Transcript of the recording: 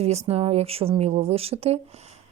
Звісно, якщо вміло вишити.